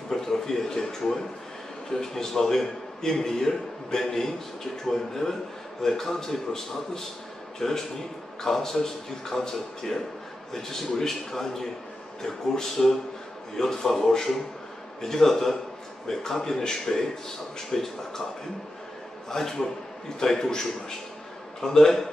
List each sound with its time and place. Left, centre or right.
0.1 s a man's voice: centre
19.2 s a man's voice: centre